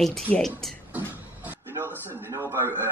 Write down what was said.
88. They know, listen, they know about.